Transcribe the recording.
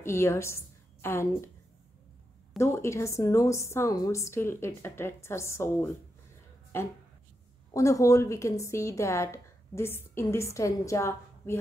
Ears, and though it has no sound, still it attracts our soul. And on the whole, we can see that in this stanza we